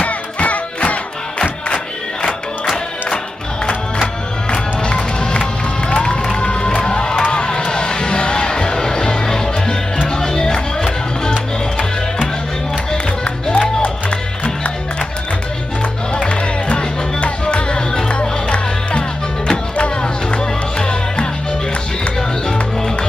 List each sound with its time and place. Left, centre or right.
0.0 s music: left
4.5 s music: left
5.2 s crowd: left
6.4 s music: left
13.2 s music: left
16.2 s music: left
22.5 s music: left